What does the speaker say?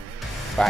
Bye.